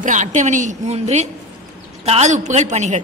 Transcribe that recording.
அப்புறம் அட்டவணை 3 தாது உப்புகள் பணிகள்.